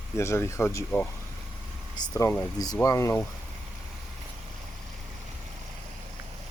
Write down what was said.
Jeżeli chodzi o stronę wizualną.